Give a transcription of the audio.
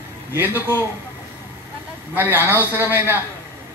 ఎందుకు మరి అనవసరమైన?